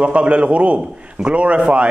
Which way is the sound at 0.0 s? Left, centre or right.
Right.